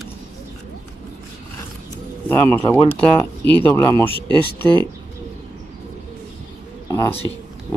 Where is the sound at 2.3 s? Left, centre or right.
Centre.